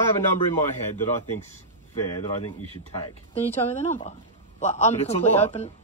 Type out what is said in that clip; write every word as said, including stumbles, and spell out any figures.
I have a number in my head that I think's fair, that I think you should take. Then you tell me the number. Like, I'm But it's a lot. completely open.